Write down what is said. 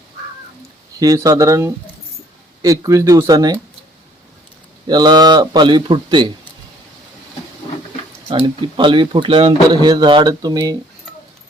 ही साधारण 21 दिवसाने याला पालवी फुटते आणि ती पालवी फुटल्यानंतर हे झाड तुम्ही.